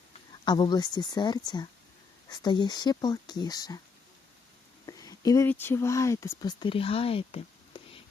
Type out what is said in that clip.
А в області серця стає ще палкіше. І ви відчуваєте, спостерігаєте,